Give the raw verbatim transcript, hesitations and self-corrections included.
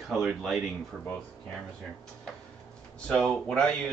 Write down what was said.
Colored lighting for both cameras here. So what I use.